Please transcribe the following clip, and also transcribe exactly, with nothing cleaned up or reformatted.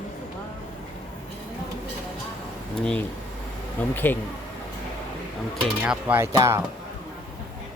นี่ นมเข่ง นมเข่งครับไหว้เจ้า